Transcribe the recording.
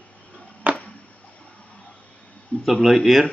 Supply air.